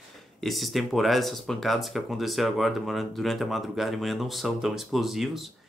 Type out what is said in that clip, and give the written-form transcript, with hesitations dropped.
Esses temporais, essas pancadas que aconteceram agora durante a madrugada e manhã não são tão explosivos.